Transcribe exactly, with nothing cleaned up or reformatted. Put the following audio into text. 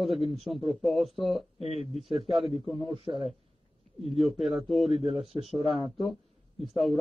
Cosa che mi sono proposto è di cercare di conoscere gli operatori dell'assessorato, instaurare.